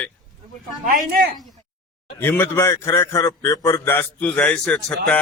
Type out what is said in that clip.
હિંમતભાઈ, ખરેખર પેપર દાસતું જાય છે છતાં.